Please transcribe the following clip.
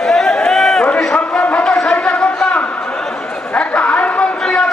যদি সম্ভব হতো সেইটা করতাম। একটা আইনমন্ত্রী।